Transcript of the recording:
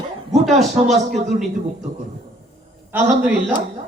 গোটা সমাজকে দুর্নীতিমুক্ত করব। আলহামদুলিল্লাহ।